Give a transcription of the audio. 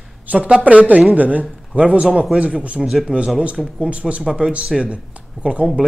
Só que tá preto ainda, né? Agora eu vou usar uma coisa que eu costumo dizer para meus alunos, que é como se fosse um papel de seda. Vou colocar um